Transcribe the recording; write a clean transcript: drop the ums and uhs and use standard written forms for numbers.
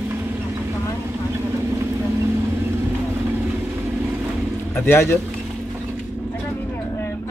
Ati aje?